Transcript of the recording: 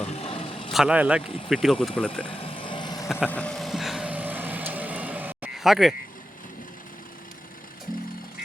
ಫಲ ಎಲ್ಲ ಪಿಟ್ಟಿಗೆ ಕೂತ್ಕೊಳ್ಳುತ್ತೆ. ಹಾಕ್ರಿ.